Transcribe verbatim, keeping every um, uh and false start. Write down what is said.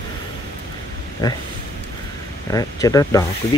Đấy. Đấy, chất đất đỏ quý vị.